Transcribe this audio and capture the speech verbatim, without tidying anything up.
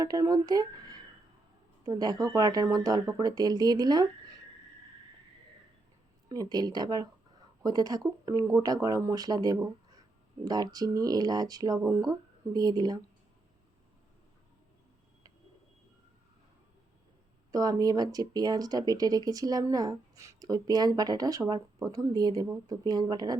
কড়াটার মধ্যে। তো দেখো কড়াটার মধ্যে অল্প করে তেল দিয়ে দিলাম। তেলটা আবার হতে থাকুক, আমি গোটা গরম মশলা দেব, দারচিনি, এলাচ, লবঙ্গ দিয়ে দিলাম। তো আমি এবার যে পেঁয়াজটা বেটে রেখেছিলাম না, ওই পেঁয়াজ বাটাটা সবার প্রথম দিয়ে দেব। তো পেঁয়াজ বাটাটা।